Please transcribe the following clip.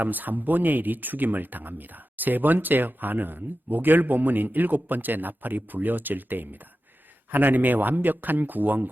3분의 1이 죽임을 당합니다. 세 번째 화는 목요일 본문인 일곱 번째 나팔이 불려질 때입니다. 하나님의 완벽한 구원과